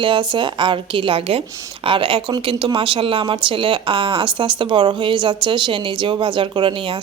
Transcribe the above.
আছে, আর কি লাগে। আর এখন কিন্তু মাশাআল্লাহ আমার ছেলে আস্তে আস্তে বড় হয়ে যাচ্ছে, সে নিজেও বাজার করে নিয়ে।